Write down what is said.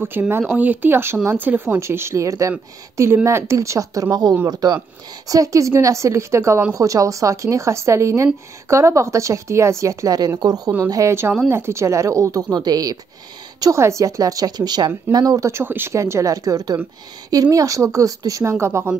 Halbuki mən 17 yaşından telefonçu işləyirdim. Dilimə dil çatdırmaq olmurdu. 8 gün əsirlikdə qalan Xocalı sakini xəstəliyinin Qarabağda çəkdiyi əziyyətlərin, qorxunun, həyəcanın nəticələri olduğunu deyib. Çox əziyyətlər çəkmişəm. Mən orada çox işgəncələr gördüm. 20 yaşlı qız düşmən qabağında.